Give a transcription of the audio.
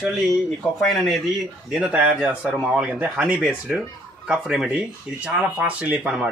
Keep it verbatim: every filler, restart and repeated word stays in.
Actually ఈ కొఫైన్ అనేది దేంతో తయారు చేస్తారు మామూలుగా అంటే honey based cough remedy. ఇది చాలా ఫాస్ట్ రిలీఫ్ అనమాట.